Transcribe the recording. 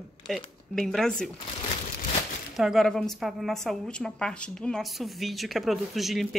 É bem Brasil. Então agora vamos para a nossa última parte do nosso vídeo, que é produtos de limpeza.